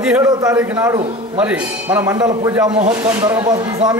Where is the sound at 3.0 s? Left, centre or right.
Centre.